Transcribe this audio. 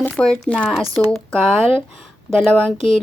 1/4 na asukal, 2 kilo.